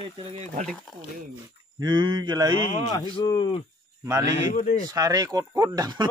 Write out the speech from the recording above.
এই গেলা এই। আহি গ'ল। মালিক চাৰে ক'ত ক'ত ডাঙৰ।